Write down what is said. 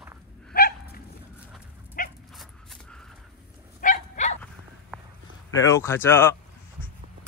레오 가자.